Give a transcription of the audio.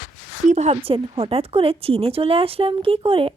কি ভাবছেন হঠাৎ করে চীনে চলে আসলাম কি করে?